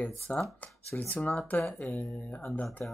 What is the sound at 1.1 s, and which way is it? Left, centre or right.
Speech, left.